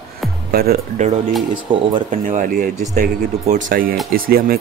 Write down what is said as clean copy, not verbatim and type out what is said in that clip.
पर WWE इसको over करने वाली है जिस तरीके की रिपोर्ट्स आई हैं। इसलिए हमें।